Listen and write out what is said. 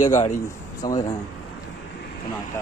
ये गाड़ी समझ रहे हैं सोनाटा।